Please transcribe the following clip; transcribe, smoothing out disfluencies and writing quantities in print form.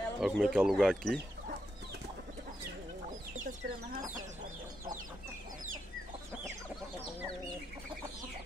Olha como é que é o lugar aqui. Tá esperando a ração.